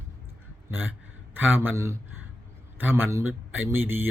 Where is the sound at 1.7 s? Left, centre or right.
Right.